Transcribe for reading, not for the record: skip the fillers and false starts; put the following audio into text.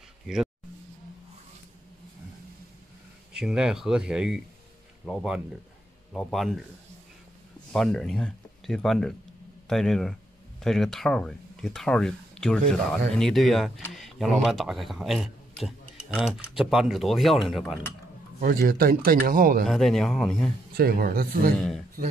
你这清代和田玉老扳指，老扳指，扳指，你看这扳指带这个套的，这套的就是紫檀的，你对呀，让老板打开看，哎，这扳指多漂亮，这扳指，而且带年号的，啊，带年号，你看这一块它自带。